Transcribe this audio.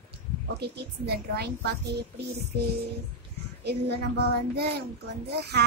Okay kids, இந்த drawing பார்க்க எப்படி இருக்குது? இதில் நம்ம வந்து உங்களுக்கு வந்து.